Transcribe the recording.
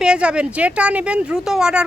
পেয়ে যাবেন। যেটা নেবেন দ্রুত অর্ডার।